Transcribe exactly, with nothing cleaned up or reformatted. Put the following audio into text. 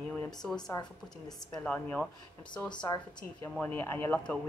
You. I'm so sorry for putting the spell on you. I'm so sorry for thief your money and your lot of.